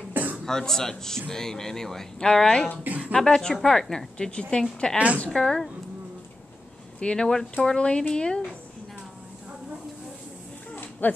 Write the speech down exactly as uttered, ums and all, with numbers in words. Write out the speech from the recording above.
Heard such thing anyway. All right. How about your partner? Did you think to ask her? Do you know what a tortellini is? No, I don't know. Let's